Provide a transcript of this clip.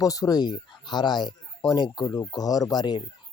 বছরই হারায় অনেকগুলো ঘর বাড়ির।